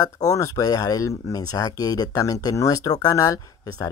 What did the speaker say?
O nos puede dejar el mensaje aquí directamente en nuestro canal.